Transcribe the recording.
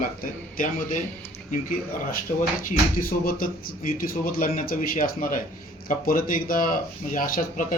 लागत आहेत, त्यामध्ये नेमकी राष्ट्रवादीची युतीसोबत लढण्याचा विषय असणार आहे का परत एकदा म्हणजे अशाच प्रकारे?